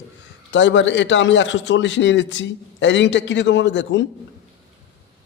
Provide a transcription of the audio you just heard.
তাই এবার এটা আমি 140 নিয়ে নিচ্ছি। এই রিংটা কীরকম হবে দেখুন।